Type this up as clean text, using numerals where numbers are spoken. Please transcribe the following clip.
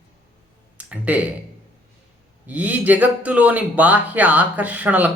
అంటే ఈ జగత్తులోని బాహ్య ఆకర్షణల.